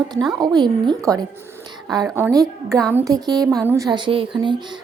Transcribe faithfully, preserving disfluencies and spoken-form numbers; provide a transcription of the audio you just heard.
না, ও এমনিই করে। আর অনেক গ্রাম থেকে মানুষ আসে এখানে।